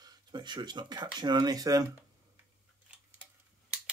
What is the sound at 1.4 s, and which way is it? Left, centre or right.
Speech, right.